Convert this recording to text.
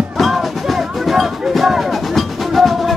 Há um cerco na figueira! Isto não é.